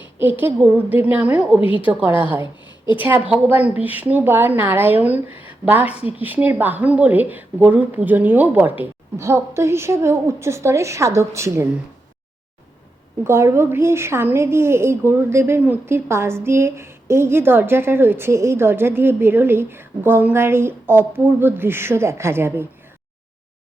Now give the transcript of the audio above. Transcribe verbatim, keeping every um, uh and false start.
একে গরুড়দেব নামেও অভিহিত করা হয়। এছাড়া ভগবান বিষ্ণু বা নারায়ণ বা শ্রীকৃষ্ণের বাহন বলে গরুর পূজনীয়ও বটে। ভক্ত হিসেবেও উচ্চস্তরের সাধক ছিলেন। গর্ভগৃহের সামনে দিয়ে এই গরুড়দেবের মূর্তির পাশ দিয়ে এই যে দরজাটা রয়েছে, এই দরজা দিয়ে বেরোলেই গঙ্গার এই অপূর্ব দৃশ্য দেখা যাবে।